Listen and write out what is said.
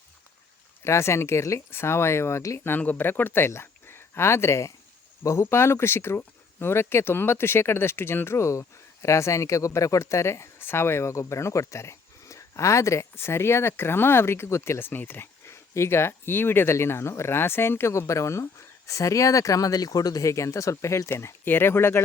ರಾಸಾಯನಿಕ ಇರಲಿ, ಸಾವಯವ ಆಗಲಿ, ನಾನು ಗೊಬ್ಬರ ಕೊಡ್ತಾ ಇಲ್ಲ. ಆದರೆ ಬಹುಪಾಲು ಕೃಷಿಕರು, 100ಕ್ಕೆ 90% ಜನರು ರಾಸಾಯನಿಕ ಗೊಬ್ಬರ ಕೊಡ್ತಾರೆ, ಸಾವಯವ ಗೊಬ್ಬರನೂ ಕೊಡ್ತಾರೆ. ಆದರೆ ಸರಿಯಾದ ಕ್ರಮ ಅವರಿಗೆ ಗೊತ್ತಿಲ್ಲ ಸ್ನೇಹಿತರೆ. ಈಗ ಈ ವಿಡಿಯೋದಲ್ಲಿ ನಾನು ರಾಸಾಯನಿಕ ಗೊಬ್ಬರವನ್ನು ಸರಿಯಾದ ಕ್ರಮದಲ್ಲಿ ಕೊಡೋದು ಹೇಗೆ ಅಂತ ಸ್ವಲ್ಪ ಹೇಳ್ತೇನೆ. ಎರೆಹುಳಗಳ.